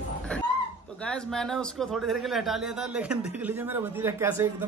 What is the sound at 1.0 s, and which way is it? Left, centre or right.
A man's voice, centre.